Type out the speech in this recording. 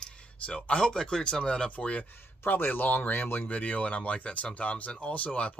So I hope that cleared some of that up for you. Probably a long rambling video, and I'm like that sometimes. And also I